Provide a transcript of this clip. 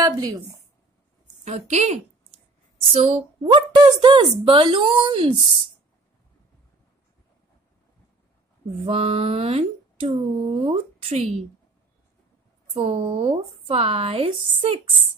W. Okay. So what is this? Balloons. 1, 2, 3, 4, 5, 6.